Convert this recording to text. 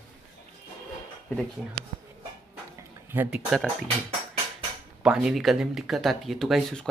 ये देखिए यहाँ दिक्कत आती है, पानी निकलने में दिक्कत आती है। तो गाइस उसको।